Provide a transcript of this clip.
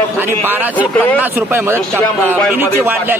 आणि 1250 रुपये मदत मिनीचे वाढलेले.